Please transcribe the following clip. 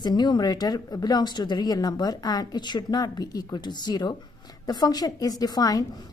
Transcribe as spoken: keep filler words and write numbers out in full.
The numerator belongs to the real number and it should not be equal to zero. The function is defined.